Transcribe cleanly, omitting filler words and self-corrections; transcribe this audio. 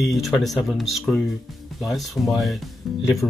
T27 screw lights for my living